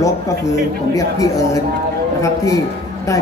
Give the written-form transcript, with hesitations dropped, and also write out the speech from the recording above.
รบก็คือผมเรียกพี่เอิญนะครับที่ได้